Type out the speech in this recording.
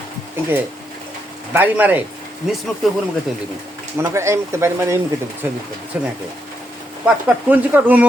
NK বাড়ি মারে নিচ মুখতে উপর মুখে তুলে দিবি। মনে করে এই মুখতে বাড়ি মারে এই মুখে ছবি আঁকে। কট কট কোন কট।